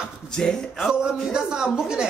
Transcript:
Yeah. So, I mean, that's how I'm looking at